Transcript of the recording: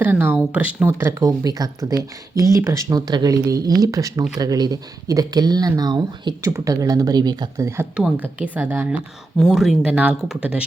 ನಾವು ಪ್ರಶ್ನೋತ್ತರಕ್ಕೆ ಹೋಗಬೇಕಾಗ್ತದೆ. ಇಲ್ಲಿ ಪ್ರಶ್ನೋತ್ತರಗಳಿದೆ, ಇಲ್ಲಿ ಪ್ರಶ್ನೋತ್ತರಗಳಿದೆ. ಇದಕ್ಕೆಲ್ಲ ನಾವು ಹೆಚ್ಚು ಪುಟಗಳನ್ನು ಬರಿಬೇಕಾಗ್ತದೆ. 10 ಅಂಕಕ್ಕೆ ಸಾಧಾರಣ 3ರಿಂದ 4 ಪುಟದಷ್ಟು.